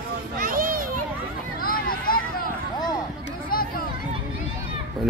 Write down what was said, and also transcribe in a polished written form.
Bueno.